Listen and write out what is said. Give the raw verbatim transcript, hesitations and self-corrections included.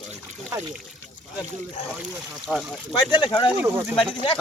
Pint দিলে খাওয়া।